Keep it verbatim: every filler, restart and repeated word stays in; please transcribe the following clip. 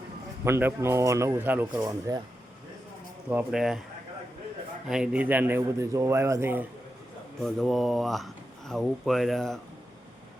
મંડપનું નવું ચાલુ કરવાનું છે. તો આપણે અહીં ડિઝાઇન ને એવું બધું જોવા આવ્યા છીએ. તો જુઓ, આ ઉપર.